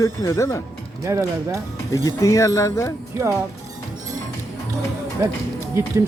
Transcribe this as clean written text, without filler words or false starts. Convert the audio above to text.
Sökmüyor değil mi? Nerelerde? E gittiğin yerlerde? Yok. Ben gittim.